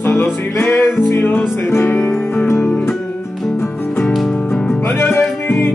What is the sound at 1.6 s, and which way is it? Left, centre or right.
Music, left.